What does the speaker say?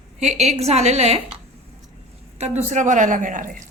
हे एक झालेलं आहे, तर दुसरं भरायला घेणार आहे.